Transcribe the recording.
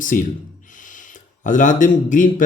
Seal. അതിലാദ്യം green.